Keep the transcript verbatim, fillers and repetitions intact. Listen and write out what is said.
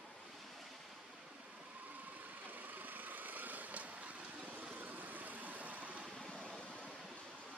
(no speech)